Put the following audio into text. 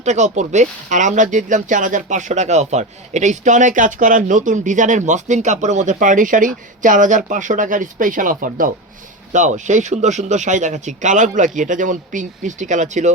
টাকাও পড়বে, আর আমরা দিয়ে দিলাম 4500 টাকা অফার। এটা স্টোনে কাজ করা নতুন ডিজাইনের মসলিন কাপড়ের মধ্যে পার্টি শাড়ি, 4500 টাকার স্পেশাল অফার। দাও দাও, সেই সুন্দর সুন্দর শাড়ি দেখাচ্ছি। কালারগুলো কি, এটা যেমন পিঙ্ক মিষ্টি কালার ছিল।